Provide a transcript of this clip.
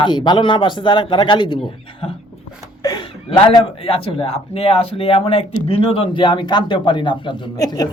কি ভালো না বাসে যারা, তারা গালি দিব। লাইলা, আসলে আপনি আসলে এমন একটি বিনোদন যে আমি কাঁদতেও পারি না আপনার জন্য, ঠিক আছে?